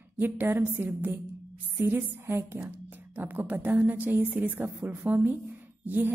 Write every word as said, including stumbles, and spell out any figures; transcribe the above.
ये टर्म सिर्फ दे, सीरीज है क्या, तो आपको पता होना चाहिए सीरीज का फुल फॉर्म ही ये है।